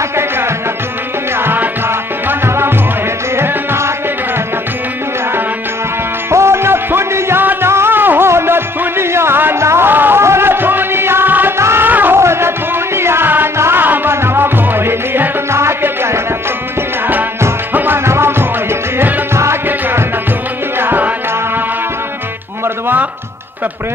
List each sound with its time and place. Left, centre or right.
1.4 s tabla: right
3.3 s music: right
6.3 s music: right
11.5 s music: right
11.9 s music: right
12.2 s music: right
17.7 s music: right
20.8 s music: right